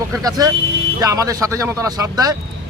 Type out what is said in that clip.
পক্ষের কাছে যে আমাদের সাথে যেন তারা সাথ দেয়।